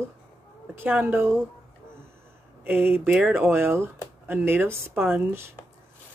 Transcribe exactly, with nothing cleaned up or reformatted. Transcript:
A candle, a beard oil, a native sponge,